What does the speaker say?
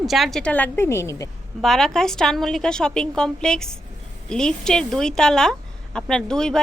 যার যেটা লাগবে নিয়ে নেবেন। বারাকা eastern Mallika shopping complex, লিফটের 2 তালা, আপনার 2।